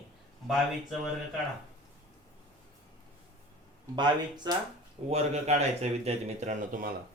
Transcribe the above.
22चा वर्ग काढा. 22चा वर्ग काढायचा विद्यार्थी मित्रांनो तुम्हाला.